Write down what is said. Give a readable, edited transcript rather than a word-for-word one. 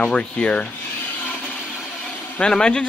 Now we're here. Man, imagine.